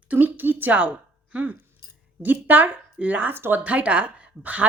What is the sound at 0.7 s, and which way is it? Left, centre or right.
Speech, right.